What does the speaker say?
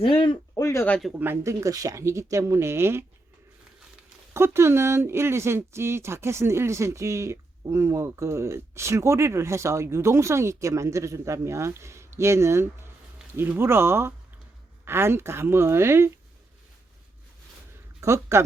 올려 가지고 만든 것이 아니기 때문에 코트는 1, 2cm, 자켓은 1, 2cm 뭐 그 실고리를 해서 유동성 있게 만들어 준다면 얘는 일부러 안감을 겉감.